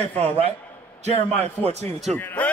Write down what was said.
From, right? Jeremiah 14:2.